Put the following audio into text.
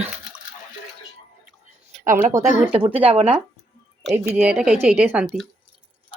আমরা কোথায় ঘুরতে ফুরতে যাবো না, এই বিরিয়ানিটা খেয়েছি, এইটাই শান্তি।